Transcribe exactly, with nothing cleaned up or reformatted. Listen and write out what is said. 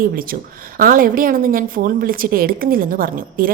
വിളിച്ചു. ആൾ എവിടെയാണെന്ന് ഞാൻ ഫോൺ വിളിച്ചിട്ട് എടുക്കുന്നില്ലെന്ന് പറഞ്ഞു.